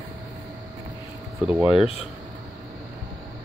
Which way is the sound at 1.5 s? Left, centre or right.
Centre.